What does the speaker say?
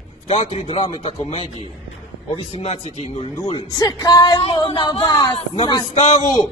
В театрі драми та комедії о 18:00 Чекаємо на вас! На виставу.